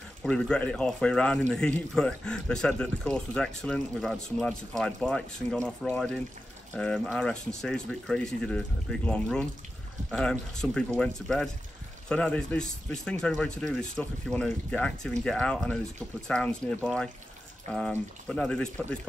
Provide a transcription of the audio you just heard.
Probably regretted it halfway around in the heat, but they said that the course was excellent. We've had some lads have hired bikes and gone off riding. Our S&C is a bit crazy, did a big long run. Some people went to bed. So now there's things for everybody to do. There's stuff if you want to get active and get out. I know there's a couple of towns nearby. But no, there's